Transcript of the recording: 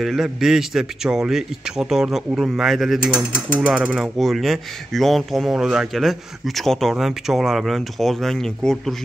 Beringlar, 5 ta pichoqli, ikki qatordan urib maydalaydigan dukovlari bilan qo'yilgan. Yon tomonida, akalar, 3 qatordan pichoqlari bilan jihozlangan. Ko'rib.